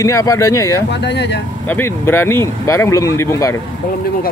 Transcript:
Ini apa adanya ya? Apa adanya aja. Tapi berani barang belum dibongkar. Belum dibongkar.